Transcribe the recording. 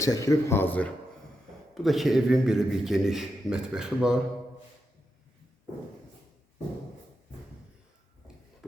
Çəkilib hazır. Bu da ki evin belə bir geniş mətbəxi var.